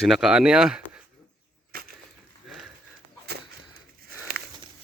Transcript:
Sinakaan niya.